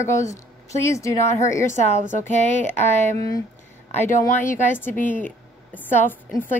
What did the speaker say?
Virgos, please do not hurt yourselves, okay? I don't want you guys to be self-inflicting.